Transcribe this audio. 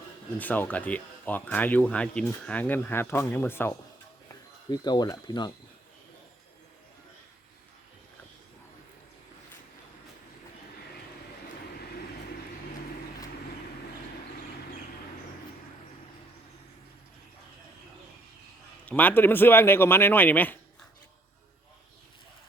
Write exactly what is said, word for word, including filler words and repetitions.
มื้อเช้ากะทิออกหาอยู่หากินหาเงินหาทองยามมื้อเช้า คือเก่าล่ะพี่น้อง หมาตัวนี้มันซื้อวางไหนก็หมาน้อยๆนี่ไหม